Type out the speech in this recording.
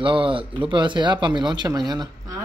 Luego Lupe va a decir, ah, para mi lonche mañana.